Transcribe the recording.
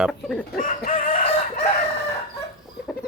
ครับ